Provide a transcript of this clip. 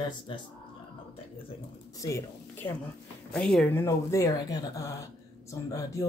That's I don't know what that is. I ain't gonna see it on camera right here. And then over there, I got some deodorant.